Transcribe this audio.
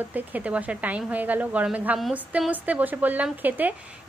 খেতে বসার টাইম হয়ে গেল, গরমে ঘাম মুছতে মুছতে বসে পড়লাম খেতে।